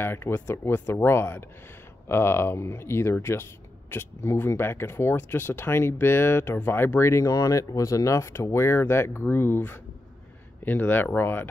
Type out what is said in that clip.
With the rod, either just moving back and forth just a tiny bit or vibrating on it was enough to wear that groove into that rod.